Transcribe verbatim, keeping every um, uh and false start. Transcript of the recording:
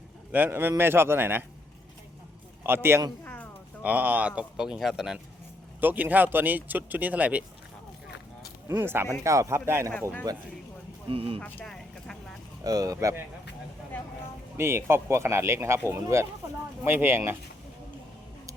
แล้วแม่แม่ชอบตัวไหนนะ อ๋อเตียง อ๋ออ๋อโต๊ะโต๊ะกินข้าวตัวนั้น โต๊ะกินข้าวตัวนี้ชุดชุดนี้เท่าไหร่พี่ อืมสามพันเก้าพับได้นะครับผมเพื่อน อืมอืม พับได้กระทัดรัด เออแบบ นี่ครอบครัวขนาดเล็กนะครับผมเพื่อนๆไม่แพงนะ